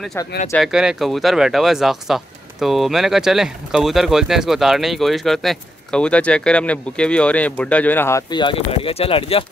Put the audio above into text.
छत में ना चेक करें, कबूतर बैठा हुआ है जाख्ता। तो मैंने कहा चलें कबूतर खोलते हैं, इसको उतारने की कोशिश करते हैं। कबूतर चेक करें, अपने बुके भी हो रहे हैं। बुड्ढा जो है ना हाथ पे ही आके बैठ गया, चल हट जा।